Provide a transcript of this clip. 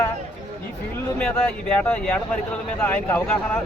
ఈ ఫీల్డ్ మీద, ఈ ఏట పరికరాల మీద ఆయనకు అవగాహన.